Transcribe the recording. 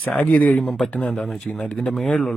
zag ചെയ്ത് കഴിയുമ്പം പറ്റുന്നത് എന്താണെന്ന് വെച്ച് കഴിഞ്ഞാൽ ഇതിന്റെ മേളിലുള്ള